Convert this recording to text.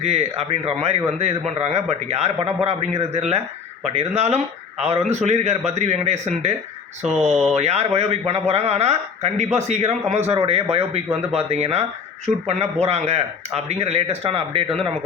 அப்படின்ற மாதிரி வந்து இது பண்ணுறாங்க. பட் யார் பண்ண போகிறா அப்படிங்கிறது தெரியல. பட் இருந்தாலும் அவர் வந்து சொல்லியிருக்காரு பத்ரி வெங்கடேசன்ட்டு. ஸோ யார் பயோபிக் பண்ண போகிறாங்க, ஆனால் கண்டிப்பாக சீக்கிரம் கமல் சாரோடைய பயோபிக் வந்து பார்த்தீங்கன்னா ஷூட் பண்ண போகிறாங்க அப்படிங்கிற லேட்டஸ்ட்டான அப்டேட் வந்து நமக்கு.